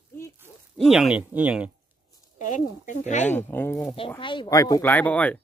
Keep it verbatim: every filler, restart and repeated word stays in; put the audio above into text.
อีหยังนี่อีหยังนี่ แตงแตงไทย แตงโอ้ แตงไทย อ้อยปลูกหลายบ่อ้อย